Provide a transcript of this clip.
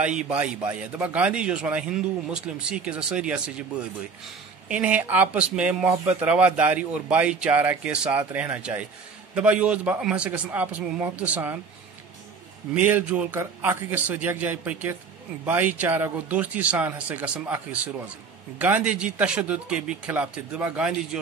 भाई भाई है। दपा गांधी जी ओस वनान हिंदू मुस्लिम सिख हसा सारी हसा छ बٲے بٲے। इन्हें आपस में मोहब्बत, रवादारी और भाईचारा के साथ रहना चाहिए। दपा यह ओस दपा यम हसा गژھن आपस में मोहब्बत सान मेल जोल कर अख अकिस सۭتۍ یکجاے پٔکِتھ, भाईचारा गो दोस्ती सान हसा गژھن अख अकिस सۭتۍ रोज़ٕنۍ। गांधी जी तशद्दुद के भी खिलाफ थे। दपा गांधी जी।